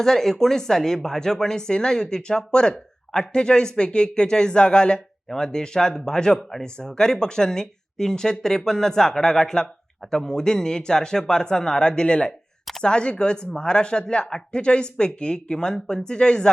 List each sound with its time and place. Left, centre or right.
0.0 s speech: centre